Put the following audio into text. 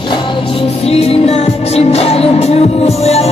Очень сильно тебя люблю.